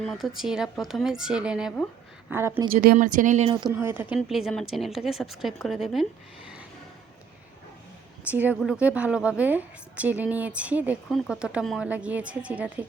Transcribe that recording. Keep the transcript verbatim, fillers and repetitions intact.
মতো চিরা প্রথমে চেলে নেব। আর আপনি যদি আমার চ্যানেলে নতুন হয়ে থাকেন, প্লিজ আমার চ্যানেলটাকে সাবস্ক্রাইব করে দেবেন। চিরাগুলোকে ভালোভাবে চেলে নিয়েছি, দেখুন কতটা ময়লা গিয়েছে চিরা থেকে।